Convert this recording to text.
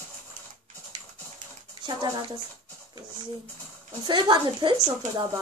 Ich habe da gerade das gesehen. Und Philipp hat eine Pilzsuppe dabei.